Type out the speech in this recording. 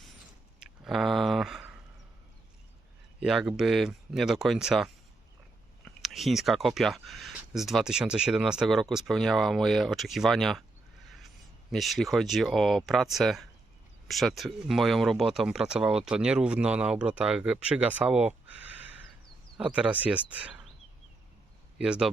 Jakby nie do końca chińska kopia z 2017 roku spełniała moje oczekiwania, jeśli chodzi o pracę. Przed moją robotą pracowało to nierówno, na obrotach przygasało, a teraz jest dobrze.